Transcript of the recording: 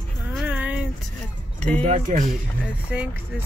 All right, I think this.